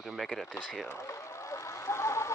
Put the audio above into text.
We can make it up this hill.